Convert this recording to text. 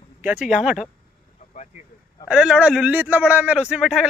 क्या चाहिए यामाहा? अरे लौड़ा लुल्ली इतना बड़ा है मेरा, उसी में बैठा।